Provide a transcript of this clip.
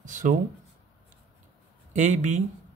So AB.